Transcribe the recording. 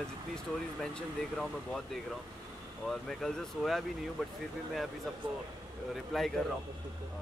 जितनी stories mention देख रहा हूँ, मैं बहुत देख रहा हूँ और मैं कल से सोया भी नहीं हूँ, बट फिर भी मैं अभी सबको रिप्लाई कर रहा हूँ।